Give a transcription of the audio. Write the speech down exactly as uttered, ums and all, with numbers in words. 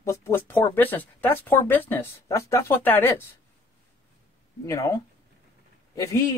With, with poor business. That's poor business. That's, that's what that is. You know? If he